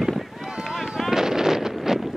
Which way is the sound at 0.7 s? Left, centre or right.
Centre.